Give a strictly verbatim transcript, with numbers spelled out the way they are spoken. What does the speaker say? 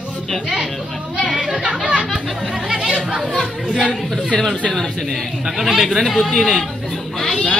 Udah, madep sini, madep sini, madep sini. Takutnya backgroundnya putih nih.